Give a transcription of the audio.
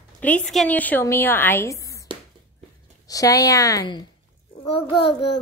Please can you show me your eyes? Shayan. Go, go, go.